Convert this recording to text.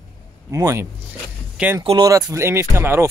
المهم كاين كولورات في ال MFK معروف.